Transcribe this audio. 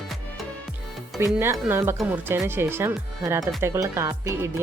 പിന്നെ നോയമ്പൊക്കെ മുറിച്ചതിന് ശേഷം രാത്രിത്തേക്കുള്ള കാപ്പി.